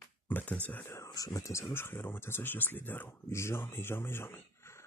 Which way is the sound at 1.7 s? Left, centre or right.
Left.